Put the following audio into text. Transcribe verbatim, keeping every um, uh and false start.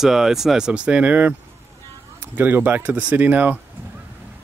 Uh, it's nice. I'm staying here. I'm gonna go back to the city now.